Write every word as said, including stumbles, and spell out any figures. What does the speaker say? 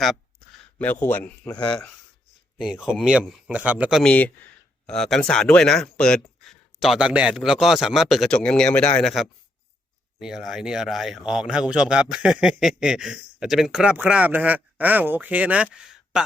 ครับ แมวข่วนนะฮะ นี่โครเมียมนะครับ แล้วก็มี เอ่อกันสาดด้วยนะ เปิด จอดตากแดดแล้วก็สามารถเปิดกระจกแง้มๆไม่ได้นะครับ นี่อะไรนี่อะไรออกนะครับคุณผู้ชมครับ อาจจะเป็นคราบคราบๆนะฮะอ้าวโอเคนะ ประ